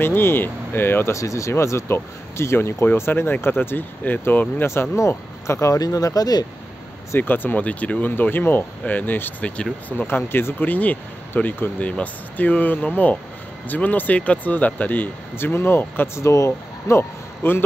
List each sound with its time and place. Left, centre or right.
0.0 s speech: left
1.1 s speech: left
4.9 s speech: left
5.8 s speech: left
7.2 s speech: left
16.2 s speech: left